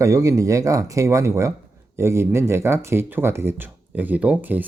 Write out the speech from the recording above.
그러니까 여기 있는 얘가 K1이고요. 여기 있는 얘가 K2가 되겠죠. 여기도 K3.